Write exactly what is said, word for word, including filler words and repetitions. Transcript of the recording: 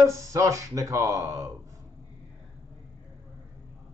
Soshnikov.